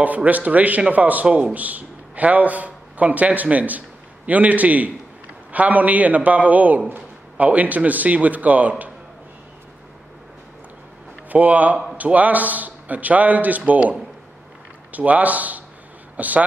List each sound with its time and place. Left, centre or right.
0.0 s a man's voice: right
11.2 s a man's voice: right